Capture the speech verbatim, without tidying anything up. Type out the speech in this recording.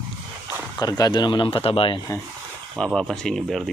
Kargado naman ng patabayan. Ha? Mapapansin nyo, berde.